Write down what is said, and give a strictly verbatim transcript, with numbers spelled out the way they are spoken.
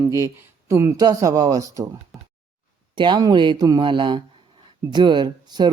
म्हणजे तुमचा स्वभाव असतो. त्यामुळे तुम्हाला जर सर्व.